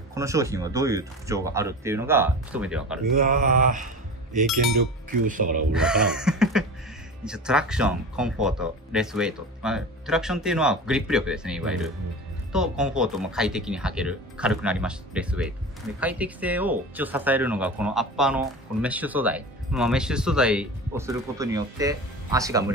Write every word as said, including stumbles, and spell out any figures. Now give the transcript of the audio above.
この商品はどういう特徴があるっていうのが一目でわかる。うわー、英検ろっ級したから俺わからん。一応 traction、comfort、less weight。まあ、 traction っていうのはグリップ力ですね、いわゆる。うんうんと、 comfort も快適に履ける。軽くなりました。 Less weight。で、快適性を一応支えるのがこのアッパーのこのメッシュ素材。まあ、メッシュ素材をすることによって足が蒸れ